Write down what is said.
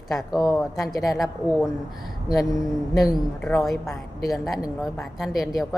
ค่ะก็ท่านจะได้รับโอนเงิน 100 บาท เดือนละ 100 บาท ท่านเดือนเดียวก็